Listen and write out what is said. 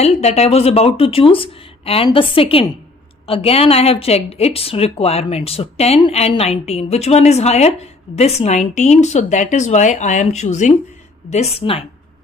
That I was about to choose, and the second, again I have checked its requirement. So 10 and 19, which one is higher? This 19. So that is why I am choosing this 9.